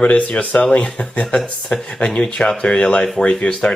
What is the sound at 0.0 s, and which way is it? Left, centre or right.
Speech, left.